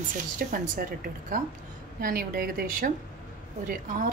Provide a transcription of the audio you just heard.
അനുസരിച്ചിട്ട് പഞ്ചസാര ഇട്ട് കൊടുക്കാം. ഞാനിവിടെ ഏകദേശം ഒരു 6